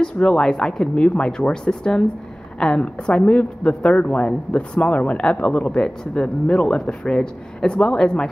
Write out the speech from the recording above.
Just realized I could move my drawer systems. So I moved the third one, the smaller one, up a little bit to the middle of the fridge, as well as my